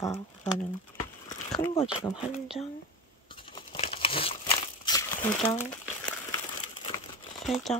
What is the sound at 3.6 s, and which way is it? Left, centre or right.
Crumpling, centre.